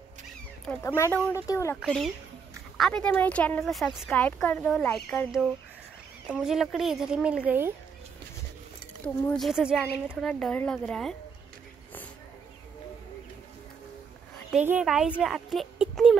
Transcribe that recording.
तो मैं ढूंढती हूँ लकड़ी। आप इधर मेरे चैनल को सब्सक्राइब कर दो, लाइक कर दो। तो मुझे लकड़ी इधर ही मिल गई। तो मुझे तो जाने में थोड़ा डर लग रहा है। देखिए गाइस, मैं आपके लिए इतनी